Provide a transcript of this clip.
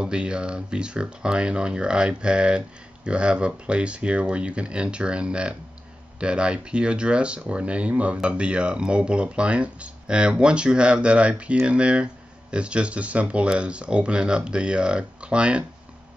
The vSphere client on your iPad, you'll have a place here where you can enter in that IP address or name of the mobile appliance. And once you have that IP in there, it's just as simple as opening up the client.